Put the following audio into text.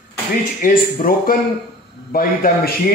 which is broken by the machine.